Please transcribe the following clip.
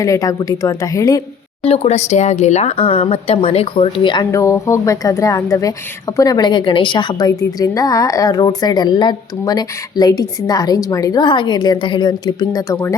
Late ಆಗಿಬಿಟ್ಟಿತ್ತು ಅಂತ ಹೇಳಿ ಅಲ್ಲೂ ಕೂಡ ಸ್ಟೇ ಆಗಲಿಲ್ಲ. ಮತ್ತು ಮನೆಗೆ ಹೊರಟ್ವಿ. ಆ್ಯಂಡು ಹೋಗಬೇಕಾದ್ರೆ on the way ಪುನಃ ಬೆಳಗ್ಗೆ ಗಣೇಶ ಹಬ್ಬ ಇದ್ದಿದ್ದರಿಂದ ರೋಡ್ ಸೈಡ್ ಎಲ್ಲ ತುಂಬಾ ಲೈಟಿಂಗ್ಸಿಂದ ಅರೇಂಜ್ ಮಾಡಿದರು. ಹಾಗೆ ಇರಲಿ ಅಂತ ಹೇಳಿ ಒಂದು ಕ್ಲಿಪ್ಪಿಂಗ್ನ ತೊಗೊಂಡೆ.